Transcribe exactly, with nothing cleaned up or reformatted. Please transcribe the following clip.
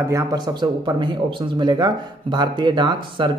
यहाँ पर सबसे ऊपर में ही ऑप्शन मिलेगा भारतीय डाक सर्विस।